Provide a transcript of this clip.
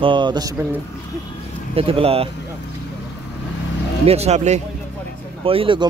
दर्शकवृन्द, यति बेला mayor साहबले पहिलो।